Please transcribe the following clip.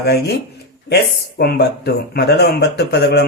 ಹಾಗಾಗಿ S9, ಮೊದಲ 9 ಪದಗಳ.